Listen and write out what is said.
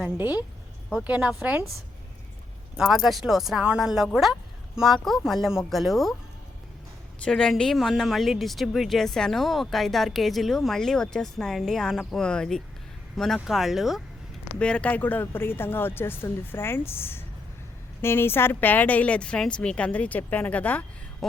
అండి. ఓకేనా ఫ్రెండ్స్? ఆగస్టులో శ్రావణంలో కూడా మాకు మల్లె మొగ్గలు చూడండి. మొన్న మళ్ళీ డిస్ట్రిబ్యూట్ చేశాను ఒక 5-6 కేజీలు, మళ్ళీ వచ్చేస్తున్నాయండి. ఇది మునక్కాళ్ళు, బీరకాయ కూడా విపరీతంగా వచ్చేస్తుంది ఫ్రెండ్స్. నేను ఈసారి ప్యాడ్ వేయలేదు ఫ్రెండ్స్, మీకు అందరికీ చెప్పాను కదా.